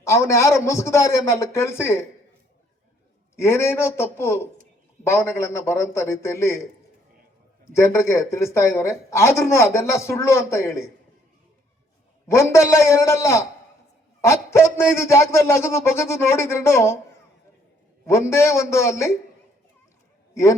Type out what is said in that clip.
ಅವನ ಯಾರ ಮುಸುಕುದಾರಿಯನ್ನ ಅಲ್ಲಿ ಕಳಿಸಿ ಏನೇನೋ ತಪ್ಪು ಭಾವನೆಗಳನ್ನ ಬರೋಂಥ ರೀತಿಯಲ್ಲಿ ಜನರಿಗೆ ತಿಳಿಸ್ತಾ ಇದ್ದಾರೆ. ಆದ್ರೂ ಅದೆಲ್ಲ ಸುಳ್ಳು ಅಂತ ಹೇಳಿ ಒಂದಲ್ಲ ಎರಡಲ್ಲ 10-15 ಜಾಗದಲ್ಲಿ ಅಗದು ಬಗದು ನೋಡಿದ್ರು ಒಂದೇ ಒಂದು ಅಲ್ಲಿ ಏನು.